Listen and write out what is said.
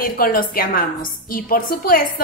Con los que amamos y por supuesto.